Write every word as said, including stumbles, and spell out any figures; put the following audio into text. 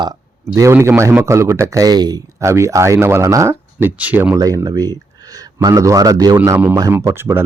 దేవునికి మహిమ కలుగుటకై అవి ఆయన వలన నిశ్చయములై ఉన్నవి. మన ద్వారా దేవుని నామం మహిమపరచబడాలి.